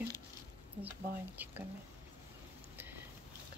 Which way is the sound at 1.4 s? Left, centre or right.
Centre.